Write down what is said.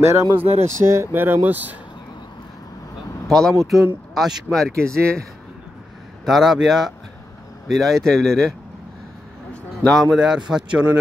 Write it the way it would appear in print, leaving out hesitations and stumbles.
Meramız neresi? Meramız Palamut'un aşk merkezi Tarabya Vilayet Evleri. Namı değer Fatço'nun.